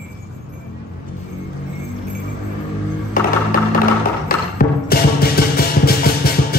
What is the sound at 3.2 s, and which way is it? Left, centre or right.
Music, left.